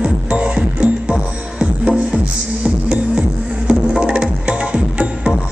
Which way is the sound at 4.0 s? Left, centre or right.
Centre.